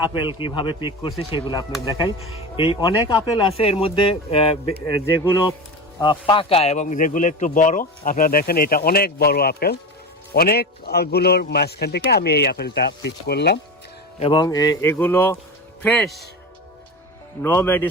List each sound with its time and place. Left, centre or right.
0.0 s a man's voice: centre
14.2 s speech: centre
17.4 s speech: centre